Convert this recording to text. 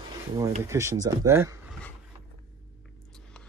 One of the cushions up there.